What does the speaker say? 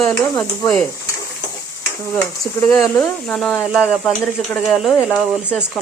మగ్గిపోయాయి. చిక్కుడుకాయలు నేను ఇలాగ పందిరి చిక్కుడుకాయలు ఇలా ఒలిసేసుకున్నాను.